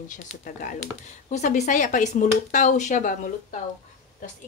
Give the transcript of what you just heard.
Siya sa Tagalog. Kung sa Bisaya pa is mulutaw siya ba, mulutaw. Tapos.